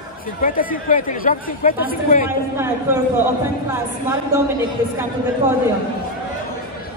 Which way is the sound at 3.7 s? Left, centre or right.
Centre.